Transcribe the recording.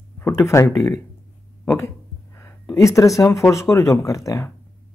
45 degree. Okay, तो इस तरह से हम फोर्स को रिजॉल्व करते हैं।